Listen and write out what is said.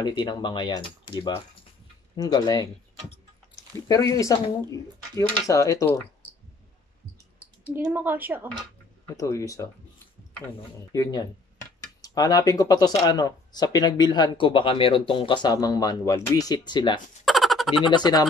Quality ng mga yan, di ba? Ang galing. Pero yung isa, ito. Hindi naman kasya, oh. Ito yung isa. Ano, yun yan. Hanapin ko pa to sa ano, sa pinagbilhan ko, baka meron tong kasamang manual. Visit sila. Hindi nila sinama.